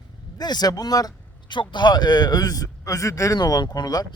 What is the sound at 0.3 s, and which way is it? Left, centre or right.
Speech, left.